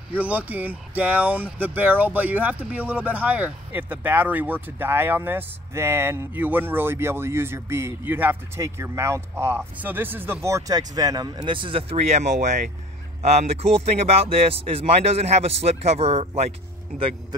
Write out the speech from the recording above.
You're looking down the barrel, but you have to be a little bit higher. If the battery were to die on this, then you wouldn't really be able to use your bead. You'd have to take your mount off. So this is the Vortex Venom, and this is a 3 MOA. The cool thing about this is mine doesn't have a slip cover like the